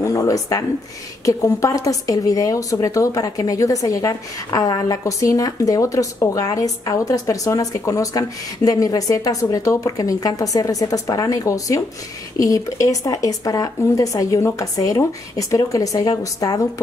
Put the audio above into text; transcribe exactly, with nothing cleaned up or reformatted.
No lo están, que compartas el video, sobre todo para que me ayudes a llegar a la cocina de otros hogares, a otras personas que conozcan de mi receta, sobre todo porque me encanta hacer recetas para negocio y esta es para un desayuno casero. Espero que les haya gustado.